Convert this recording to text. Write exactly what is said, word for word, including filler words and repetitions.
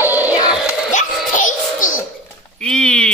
Yeah, that's tasty. Ew.